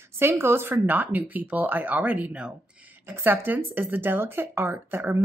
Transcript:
Same goes for not new people I already know. Acceptance is the delicate art that